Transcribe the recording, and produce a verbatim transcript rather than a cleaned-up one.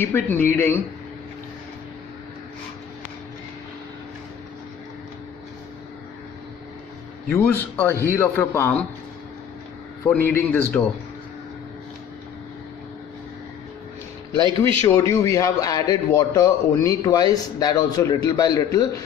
Keep it kneading. Use a heel of your palm for kneading this dough. Like we showed you, we have added water only twice, that also little by little.